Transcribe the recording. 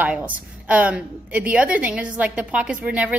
The other thing is like the pockets were never